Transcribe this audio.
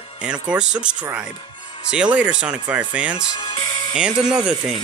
And of course, subscribe. See you later, Sonic Fire fans. And another thing.